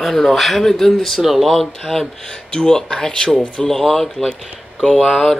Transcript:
I don't know, I haven't done this in a long time. Do an actual vlog, like go out.